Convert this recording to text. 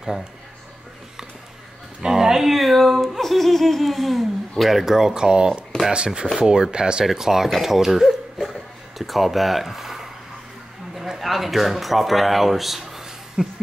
Okay. Mom. I love you. We had a girl call asking for Ford past 8 o'clock. I told her to call back during proper hours.